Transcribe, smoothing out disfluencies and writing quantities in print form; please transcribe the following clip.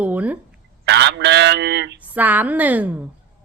31 31